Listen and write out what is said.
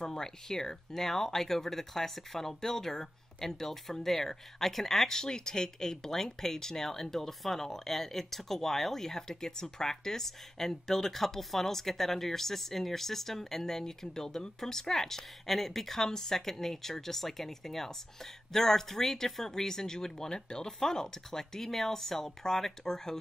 From right here. Now I go over to the Classic Funnel Builder and build from there. I can actually take a blank page now and build a funnel. And it took a while. You have to get some practice and build a couple funnels, get that under your in your system, and then you can build them from scratch. And it becomes second nature, just like anything else. There are three different reasons you would want to build a funnel: to collect emails, sell a product, or host